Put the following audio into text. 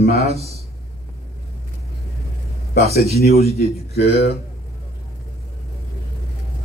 Masse, par cette générosité du cœur.